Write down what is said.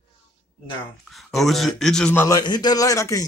No. Oh, it's just my light. Hit that light. I can't.